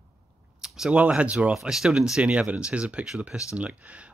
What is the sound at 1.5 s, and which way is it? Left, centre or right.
Speech, centre.